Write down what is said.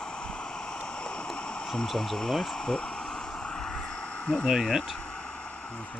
Some signs of life, but not there yet. Okay.